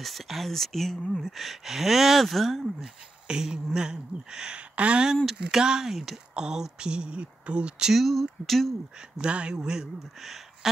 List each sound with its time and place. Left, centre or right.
0.0 s speech: centre
2.8 s speech: centre
5.0 s speech: centre
7.9 s speech: centre
9.2 s speech: right; by 10.7 s centre